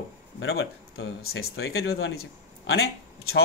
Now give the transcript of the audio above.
બરાબર? તો શેષ તો એક જ વધવાની છે. અને 6.